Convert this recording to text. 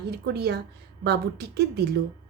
করিয়া বাবুটিকে দিল।